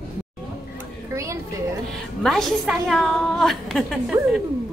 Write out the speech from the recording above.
Korean food. 맛있어요.